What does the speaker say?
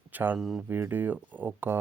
Video ఒక.